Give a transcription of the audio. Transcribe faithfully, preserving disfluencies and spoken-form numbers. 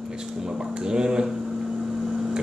Uma espuma bacana.